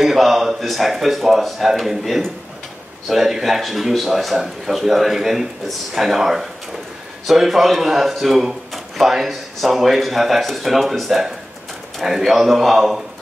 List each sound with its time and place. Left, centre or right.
0.0 s speech: centre